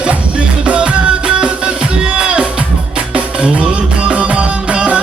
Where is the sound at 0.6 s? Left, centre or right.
Right.